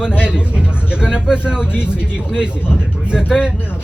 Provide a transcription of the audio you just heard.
Євангелію, яка написана у тій святій книзі. Це те,